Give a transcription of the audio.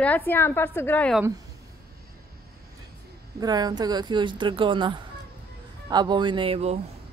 Gracjan, patrz, co grają. Grają tego jakiegoś dragona. Abominable.